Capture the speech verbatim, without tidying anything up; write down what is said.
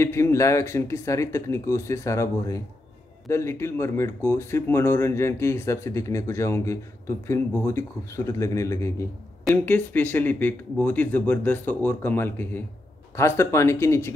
ये film live action की सारी तकनीकों से सराबोर है। The little mermaid को सिर्फ मनोरंजन के हिसाब से देखने को जाओगे तो फिल्म बहुत ही खूबसूरत लगने लगेगी। फिल्म के स्पेशल इफेक्ट बहुत ही ज़बरदस्त और कमाल के हैं, खासकर पानी के नीचे।